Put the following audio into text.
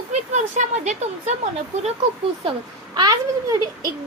वर्षामध्ये तुमचं मनपूर्वक खूप खूप स्वागत. आज मी तुमच्यासाठी.